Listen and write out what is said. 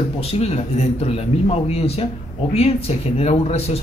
Posible dentro de la misma audiencia, o bien se genera un receso.